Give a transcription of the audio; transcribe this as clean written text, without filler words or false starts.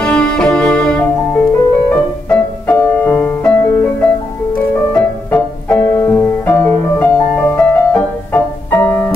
(no speech)